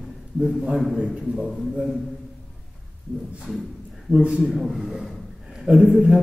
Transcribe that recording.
Live my way to love, and then we'll see. We'll see how we are. And if it happens,